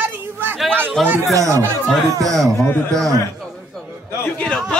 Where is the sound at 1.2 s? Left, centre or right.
Right.